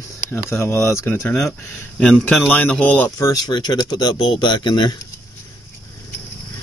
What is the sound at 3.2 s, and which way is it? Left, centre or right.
Speech, left.